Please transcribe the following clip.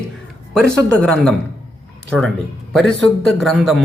పరిశుద్ధ గ్రంథం చూడండి, పరిశుద్ధ గ్రంథము.